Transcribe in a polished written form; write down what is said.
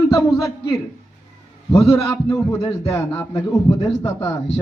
মুজাক্কির, হুজুর আপনি উপদেশ দেন, আপনাকে উপদেশদাতা হিসেবে।